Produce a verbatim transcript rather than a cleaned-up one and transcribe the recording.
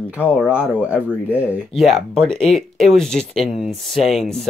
Colorado every day. Yeah, but it, it was just insane.